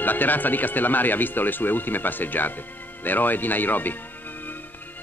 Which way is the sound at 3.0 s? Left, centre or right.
Left.